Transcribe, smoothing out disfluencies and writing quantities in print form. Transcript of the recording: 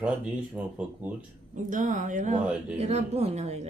Așa de m-au făcut. Da, era bună.